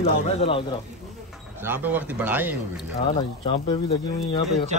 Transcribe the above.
लाओ ना, इधर आओ, इधर आओ। यहाँ पे वक्त बनाए हैं वो वीडियो। हाँ ना, चांपे भी लगी हुई हैं यहाँ पे।